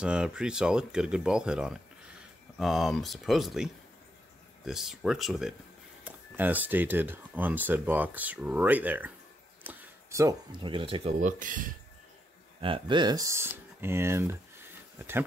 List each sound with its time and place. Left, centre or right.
0.0 s speech: centre; by 11.1 s right
11.2 s speech: right
12.5 s speech: right